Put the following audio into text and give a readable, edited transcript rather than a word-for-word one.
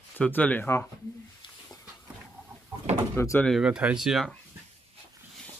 就这里哈，就这里有个台阶。